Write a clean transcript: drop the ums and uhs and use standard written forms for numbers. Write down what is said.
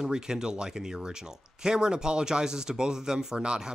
Rekindle like in the original. Cameron apologizes to both of them for not having